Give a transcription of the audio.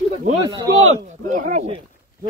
اسكت. روح روح.